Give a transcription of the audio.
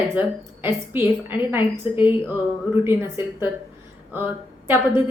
SPF आणि नाईटचं काही routine असेल तर त्या पद्धतीने.